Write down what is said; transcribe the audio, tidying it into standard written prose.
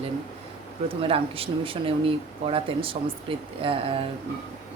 প্রথমে রামকৃষ্ণ মিশনে উনি পড়াতেন সংস্কৃত।